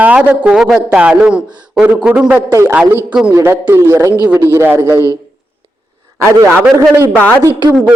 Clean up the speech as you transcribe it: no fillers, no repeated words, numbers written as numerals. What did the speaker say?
கோபத்தாலும் ஒரு குடும்பத்தை அழிக்கும் இடத்தில் இறங்கி விடுகிறார்கள். அது அவர்களை பாதிக்கும்.